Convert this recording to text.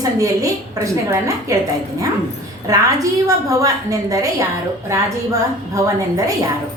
ಸಂಧಿಯಲ್ಲಿ ಪ್ರಶ್ನೆಗಳನ್ನ ಕೇಳ್ತಾ ಇದ್ದೀನಿ. ರಾಜೀವ ಭವನೆಂದರೆ ಯಾರು? ರಾಜೀವ ಭವನೆಂದರೆ ಯಾರು?